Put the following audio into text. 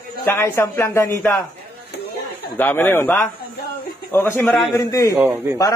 Tsaka isang plangganita. Ang dami na yun. Diba? O kasi marami rin to eh. Oh, game. Para